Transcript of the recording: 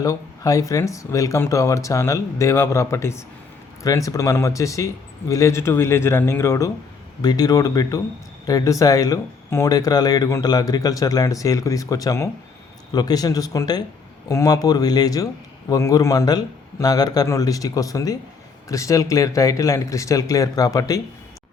Hello, hi friends, welcome to our channel Deva Properties. Friends, ఇప్పుడు మనం వచ్చేసి village to village running road, BT road bit, red soil, 3 ఎకరాల 7 గుంటల agriculture land సేల్కు తీసుకొచ్చాము. Location చూసుకుంటే Ummapur village, Vanguru mandal, Nagar Kurnool district వస్తుంది. Crystal clear title and crystal clear property.